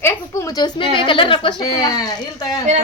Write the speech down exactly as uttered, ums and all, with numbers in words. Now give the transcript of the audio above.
ಏ ಪಪ್ಪು ಮುಚ್ಚ उसमें भी कलर रखो. ಇಲ್ಲ.